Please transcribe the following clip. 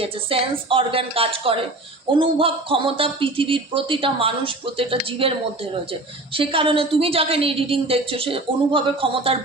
আছে, sense organ কাজ করে, অনুভব ক্ষমতা পৃথিবীর প্রতিটা মানুষ, প্রতিটা জীবের মধ্যে রয়েছে। সে কারণে তুমি যাকে নিয়ে রিডিং দেখছো, সে অনুভবের ক্ষমতার।